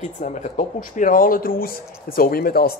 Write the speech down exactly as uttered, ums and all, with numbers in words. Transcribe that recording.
Gibt es nämlich eine Doppelspirale daraus, so wie man das.